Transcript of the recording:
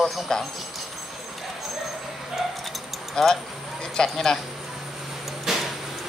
Thông cảm. Đấy, chặt như này.